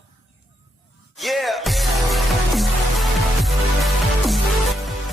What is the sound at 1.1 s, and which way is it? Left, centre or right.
Music, centre.